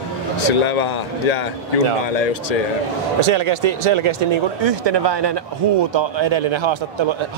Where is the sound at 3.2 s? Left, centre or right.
Right.